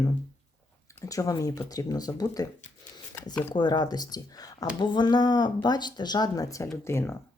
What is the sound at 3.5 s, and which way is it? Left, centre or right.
Speech, left.